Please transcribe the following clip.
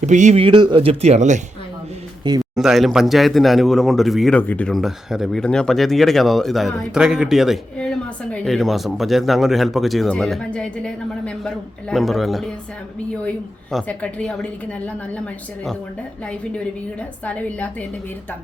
ഇപ്പോൾ ഈ വീട് ജപ്തിയാണല്ലേ? ഈ എന്തായാലും പഞ്ചായത്തിന്റെ അനുകൂലം കൊണ്ടൊരു വീടൊക്കെ ഇട്ടിട്ടുണ്ട്. അതെ, വീട് ഞാൻ പഞ്ചായത്ത് ഈയിടയ്ക്കാണ് ഇതായത്. ഇത്രയൊക്കെ കിട്ടിയതേ? 7 മാസം കഴിഞ്ഞു. 7 മാസം പഞ്ചായത്തിന് അങ്ങനെ ഒരു ഹെൽപ്പൊക്കെ ചെയ്തു തന്നല്ലേ? പഞ്ചായത്തിലെ നമ്മുടെ മെമ്പറും എല്ലാവരും VOയും സെക്രട്ടറി അവിടെ ഇരിക്കുന്ന എല്ലാം നല്ല മനുഷ്യർ. ഇതുകൊണ്ട് ലൈഫിന്റെ ഒരു വീട് സ്ഥലമില്ലാത്ത എന്റെ പേര് തന്നു.